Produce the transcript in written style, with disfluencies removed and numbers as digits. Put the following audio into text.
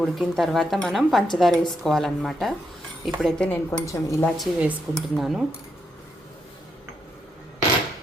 ఉడికిన తర్వాత మనం పంచదార వేసుకోవాలన్నమాట. ఇప్పుడైతే నేను కొంచెం ఇలాచీ వేసుకుంటున్నాను.